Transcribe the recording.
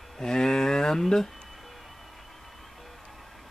And...